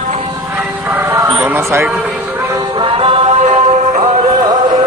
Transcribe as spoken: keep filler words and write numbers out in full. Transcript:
दोनों साइड।